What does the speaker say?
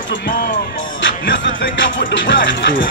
From Mars. NASA take off with the rocket.